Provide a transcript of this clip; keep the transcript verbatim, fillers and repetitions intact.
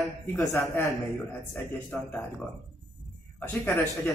Igazán elmélyülhetsz egy-egy tantárgyban. A sikeres